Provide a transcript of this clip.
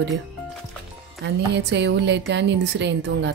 आनी हेचे उरले ते आनी दुसरे हितून.